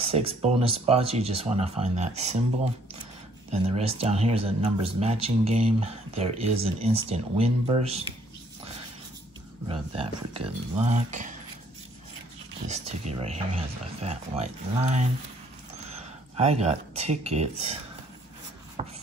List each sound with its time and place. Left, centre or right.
0.0 s speech: centre
3.6 s speech: centre
9.7 s speech: centre
12.6 s speech: right
16.3 s speech: right
18.8 s shuffle: centre